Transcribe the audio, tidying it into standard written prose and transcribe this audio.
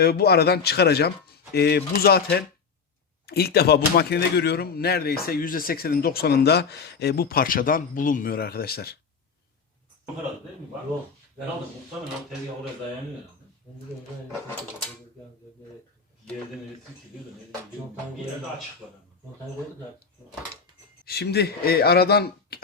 Bu aradan çıkaracağım. Bu zaten ilk defa bu makinede görüyorum. Neredeyse %80'in 90'ında bu parçadan bulunmuyor arkadaşlar. Herhalde değil mi? Bak. Yok. Herhalde muhtemelen o tezgah oraya dayanıyor herhalde. Bence de oradan elektrik geliyor. Tezgahın üzerinde elektrik. Bir yerden elektrik geliyor da nereden geliyor? Bir yerde açık var ama. Contayı koyduk ya. Şimdi aradan